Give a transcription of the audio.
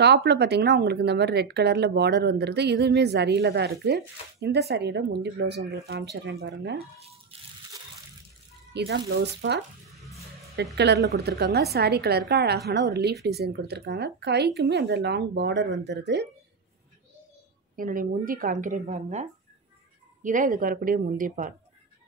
டாப்பில் பார்த்தீங்கன்னா உங்களுக்கு இந்த மாதிரி ரெட் கலரில் பார்டர் வந்துடுது. இதுவுமே சரியில் தான் இருக்குது. இந்த சரியோட முந்தி ப்ளவுஸ் உங்களுக்கு காமிச்சிடுறேன் பாருங்கள். இதுதான் blouse part. Red கலரில் கொடுத்துருக்காங்க. சாரீ கலருக்கு அழகான ஒரு லீஃப் டிசைன் கொடுத்துருக்காங்க. கைக்குமே அந்த லாங் பார்டர் வந்துடுது. என்னுடைய முந்தி காமிக்கிறேன் பாருங்கள். இதான் இதுக்கு வரக்கூடிய முந்தி பார்ட்.